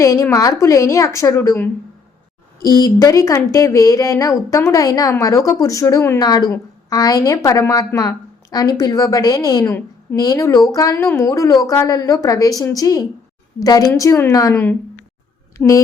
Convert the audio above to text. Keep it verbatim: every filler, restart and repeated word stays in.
లేని మార్పులేని అక్షరుడు. ఈ ఇద్దరి కంటే వేరైన ఉత్తముడైన మరొక పురుషుడు ఉన్నాడు. ఆయనే పరమాత్మ అని పిలువబడే నేను. నేను లోకాలను మూడు లోకాలలో ప్రవేశించి ధరించి ఉన్నాను. నేను.